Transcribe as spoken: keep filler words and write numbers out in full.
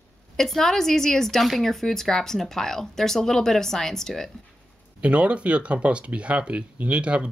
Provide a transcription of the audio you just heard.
It's not as easy as dumping your food scraps in a pile. There's a little bit of science to it. In order for your compost to be happy, you need to have a